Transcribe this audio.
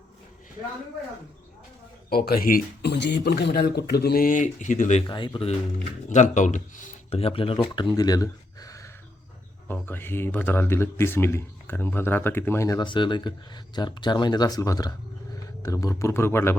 हो का, ही म्हणजे हे पण कमी आलं. कुठलं तुम्ही हे दिलं आहे काय बरं जाणतावलं, तर हे आपल्याला डॉक्टरने दिलेलं. हो का, ही भद्राला दिलं 30 मिली, कारण भद्रा आता किती महिन्याचा असेल, एक 4 महिन्याचा असेल भद्रा. तर भरपूर फरक पडला.